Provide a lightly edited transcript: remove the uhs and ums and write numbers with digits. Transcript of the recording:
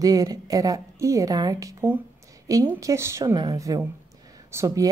Era hierárquico e inquestionável. Sob